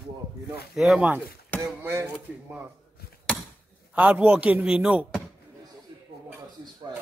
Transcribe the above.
Work, you know. Yeah, man. Yeah, man. Working, man. Hard working, we know.